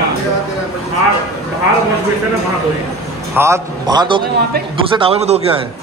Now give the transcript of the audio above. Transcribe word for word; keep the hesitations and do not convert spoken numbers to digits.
बाहर बाहर wash basin है, वहाँ धोए। हाथ बाहर धो, दूसरे ढाबे में धो के आए।